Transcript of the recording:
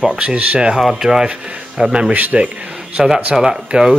Xbox's hard drive memory stick. So that's how that goes.